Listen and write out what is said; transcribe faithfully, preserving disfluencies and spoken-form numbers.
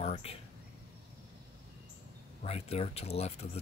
Mark right there to the left of the